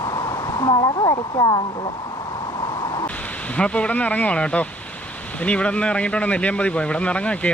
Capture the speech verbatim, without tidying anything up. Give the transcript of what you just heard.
മുളക് വരയ്ക്കുക അങ്കിള്. നമ്മളിപ്പോൾ ഇവിടെ നിന്ന് ഇറങ്ങുവാണ് കേട്ടോ. ഇനി ഇവിടെ നിന്ന് ഇറങ്ങിയിട്ടുണ്ട് നെല്ലിയാമ്പതി പോകാം. ഇവിടെ നിന്ന് ഇറങ്ങാൻ.